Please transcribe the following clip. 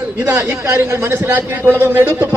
ഇതാ ഇക്കാര്യങ്ങൾ മനസ്സിലാക്കിയിട്ടുള്ളതെന്ന് എടുത്തു.